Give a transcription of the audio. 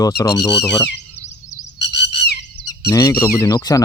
સરો આમ જોવો તો ખરા. નહીં કરો, બધું નુકસાન.